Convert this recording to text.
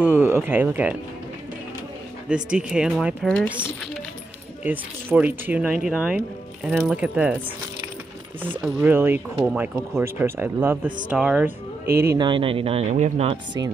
Ooh, okay, look at this DKNY purse is $42.99. And then look at this. This is a really cool Michael Kors purse. I love the stars, $89.99, and we have not seen